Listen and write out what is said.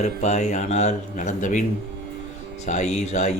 இருப்பாய். ஆனால் நடந்தபின் சாயி சாயி.